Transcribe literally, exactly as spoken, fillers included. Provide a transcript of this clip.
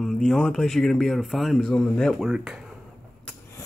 The only place you're gonna be able to find them is on the network.